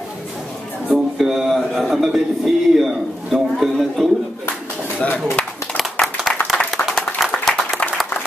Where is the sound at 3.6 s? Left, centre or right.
Centre.